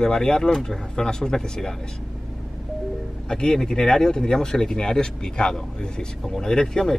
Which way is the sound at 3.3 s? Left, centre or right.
Centre.